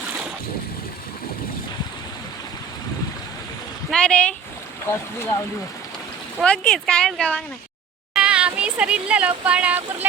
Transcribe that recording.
नाही रे. कसली गावली? वगीच कायच गावाक नाही. आम्ही सर इल्लेलो पण कुर्ल्या.